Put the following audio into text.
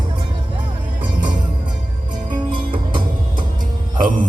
हम।